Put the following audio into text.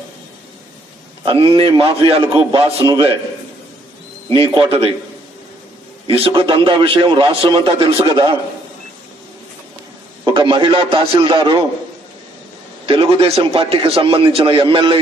అన్ని మాఫియాలకు బాస్ నువ్వే, నీ కోటరి. ఇసుక దందా విషయం రాష్ట్రమంతా తెలుసు కదా. ఒక మహిళా తహసీల్దారు తెలుగుదేశం పార్టీకి సంబంధించిన ఎమ్మెల్యే.